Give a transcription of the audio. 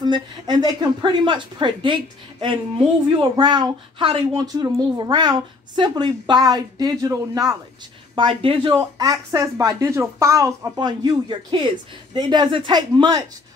And they can pretty much predict and move you around how they want you to move around simply by digital knowledge, by digital access, by digital files upon you, your kids. It doesn't take much.